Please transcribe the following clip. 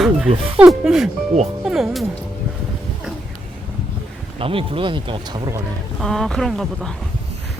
오, 뭐야? 우와. 어머 어머. 나무니 굴러다니까 막 잡으러 가네. 아, 그런가 보다.